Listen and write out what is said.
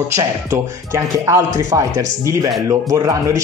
Certo che anche altri fighters di livello vorranno.